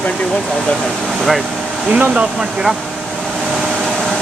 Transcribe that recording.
20 volts all the time. Right. ಇನ್ನೊಂದು of ಮಾಡ್ತೀರಾ?